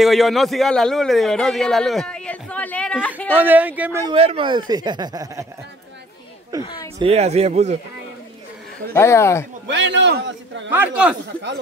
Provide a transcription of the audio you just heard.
Digo yo, no siga la luz, le digo, no siga la luz. Y el sol era. No dejen que me duerma, decía. Sí, así se puso. Vaya. Bueno, Marcos.